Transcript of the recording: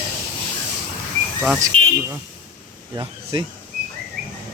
তো আজকে আমরা, yeah, see.